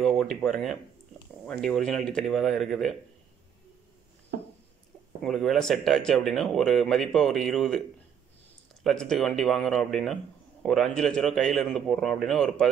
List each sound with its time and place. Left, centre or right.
0.0 s speech: centre
4.3 s a sound: right
5.2 s speech: centre
8.8 s speech: centre